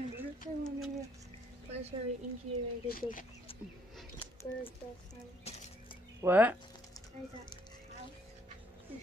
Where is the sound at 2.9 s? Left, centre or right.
Left.